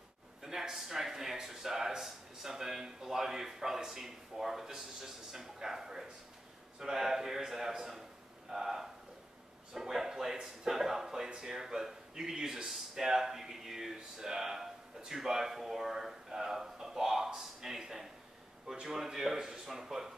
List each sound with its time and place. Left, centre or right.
0.4 s speech: centre
8.5 s a sound: centre
9.8 s a man's voice: centre